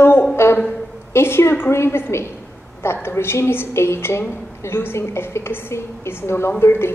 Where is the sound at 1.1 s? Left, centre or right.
Left.